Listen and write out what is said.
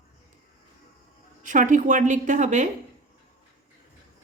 সঠিক ওয়ার্ড লিখতে হবে।